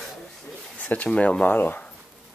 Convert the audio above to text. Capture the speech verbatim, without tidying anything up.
He's such a male model.